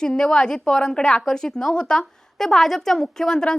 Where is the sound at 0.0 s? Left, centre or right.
Centre.